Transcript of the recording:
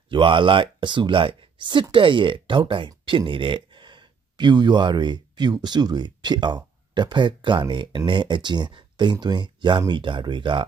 ရွာလိုက်အစုလိုက်စစ်တပ်ရဲ့ဒေါက်တိုင်ဖြစ်နေတဲ့ပြူရွာတွေပြူအစုတွေဖြစ်အောင်တစ်ဖက်ကနေအ နေ အကျဉ်းသိမ်းသွင်းရမိတာတွေက။